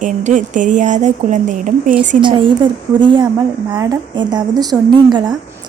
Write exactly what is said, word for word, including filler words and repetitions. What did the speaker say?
என்று தெரியாத குழந்தையிடம் பேசினார். டிரைவர் புரியாமல், மேடம், ஏதாவது சொன்னீங்களா?